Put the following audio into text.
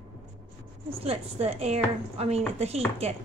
This lets the air, I mean the heat get